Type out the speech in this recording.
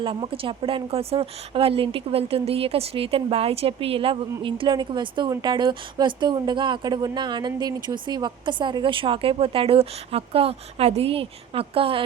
అమ్మకు చెప్పడానికి కోసం వాళ్ళ ఇంటికి వెళ్తుంది. ఇక శ్రీతన్ బాయ్ చెప్పి ఇలా ఇంట్లోనికి వస్తూ ఉంటాడు. వస్తూ ఉండగా అక్కడ ఉన్న ఆనందిని చూసి ఒక్కసారిగా షాక్ అయిపోతాడు. అక్క అది అక్క.